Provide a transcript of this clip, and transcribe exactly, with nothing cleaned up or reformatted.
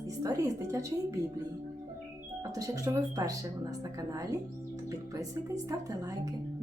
Історії з дитячої Біблії. Отож, якщо ви вперше у нас на каналі, то підписуйтесь, ставте лайки.